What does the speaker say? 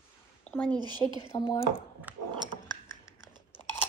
I might need to shake it some more.